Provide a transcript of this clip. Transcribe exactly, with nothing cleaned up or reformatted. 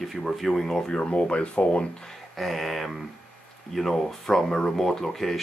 If you were viewing over your mobile phone, um, you know, from a remote location.